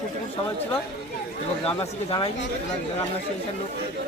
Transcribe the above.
টুকু সবাই ছিল এবং গ্রামবাসীকে জানাইনি। এবার গ্রামবাসী এসে লোক।